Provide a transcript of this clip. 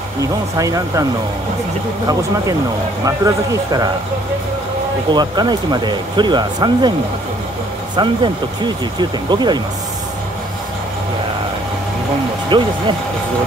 日本最南端の鹿児島県の枕崎駅からここ稚内駅まで距離は3000と99.5キロあります。いやー、日本も広いですね、鉄道。